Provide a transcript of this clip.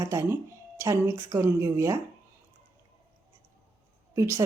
हाताने छान मिक्स करून घेऊया. पीठ.